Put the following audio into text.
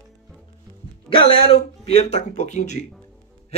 Galera, o Piero tá com um pouquinho de